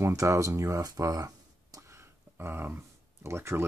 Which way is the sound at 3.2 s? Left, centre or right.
Right.